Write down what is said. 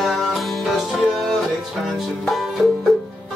Industrial expansion.